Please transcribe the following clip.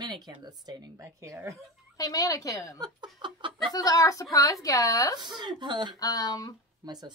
Mannequin that's standing back here. Hey, mannequin. This is our surprise guest. My sister.